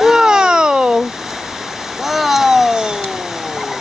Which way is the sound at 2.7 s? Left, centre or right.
Right.